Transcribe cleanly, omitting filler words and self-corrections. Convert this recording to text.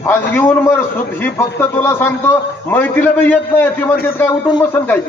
आज घेऊन मर. ही फक्त तुला सांगतो, मैतीला बी येत नाही. ती म्हणते काय उठून बसन काय.